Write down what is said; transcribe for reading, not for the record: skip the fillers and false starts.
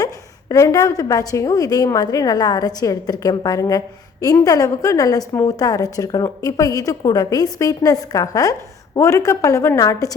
ரெண்டாவது பேட்சையும் இதே மாதிரி நல்லா அரைச்சி எடுத்திருக்கேன் பாருங்கள். இந்த அளவுக்கு நல்லா ஸ்மூத்தாக அரைச்சிருக்கணும். இப்போ இது கூடவே ஸ்வீட்னஸ்க்காக 1 கப் அளவு நாட்டு